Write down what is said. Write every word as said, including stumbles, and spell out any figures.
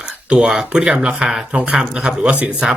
ตัวพฤติกรรมราคาทองคำนะครับ หรือว่าสินทรัพย์